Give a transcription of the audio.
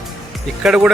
ఇక్కడ కూడా.